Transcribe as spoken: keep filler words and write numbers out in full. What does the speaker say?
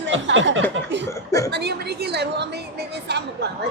เลยค่ะ ตอนนี้ยังไม่ได้กินเลยเพราะว่าไม่ไม่ได้ทราบมาก่อนว่า